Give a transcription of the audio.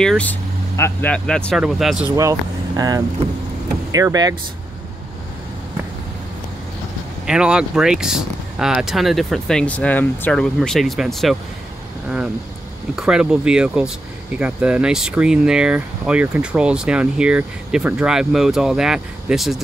Mirrors, that started with us as well. Airbags, anti-lock brakes, a ton of different things started with Mercedes-Benz. So incredible vehicles. You got the nice screen there, all your controls down here, different drive modes, all that. This is